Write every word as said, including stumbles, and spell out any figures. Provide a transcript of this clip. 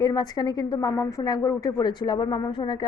এর মাঝখানে কিন্তু মামাম সোনা একবার উঠে পড়েছিল, আবার মামাম সোনাকে।